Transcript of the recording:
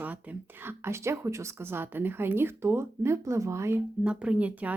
А ще хочу сказати, нехай ніхто не впливає на прийняття.